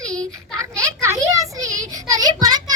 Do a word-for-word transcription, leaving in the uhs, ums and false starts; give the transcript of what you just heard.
कारणे काही असली तरी बलात्कार.